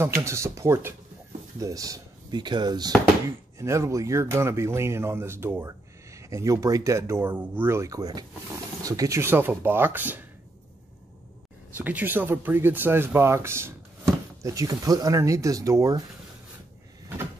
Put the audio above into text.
Something to support this, because inevitably you're going to be leaning on this door and you'll break that door really quick. So get yourself a box. So get yourself a pretty good sized box that you can put underneath this door.